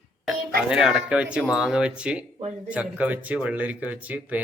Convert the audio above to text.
അങ്ങനെ അടക്ക വെച്ച്, മാങ്ങ വെച്ച്, ചക്ക വെച്ച്, വെള്ളരിക്ക വെച്ച്.